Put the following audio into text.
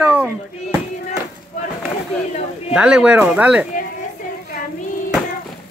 Dale, güero, dale.